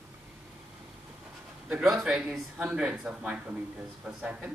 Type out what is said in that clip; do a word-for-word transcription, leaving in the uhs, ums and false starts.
The growth rate is hundreds of micrometers per second.